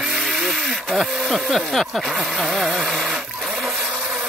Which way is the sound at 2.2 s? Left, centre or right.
Centre.